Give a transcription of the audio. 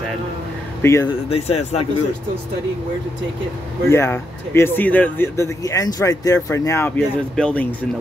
Because they said it's not gonna be. They're still studying where to take it. Yeah. Because see, the end's right there for now because there's buildings in the